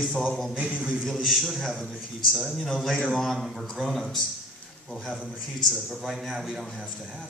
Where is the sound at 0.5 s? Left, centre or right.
Right.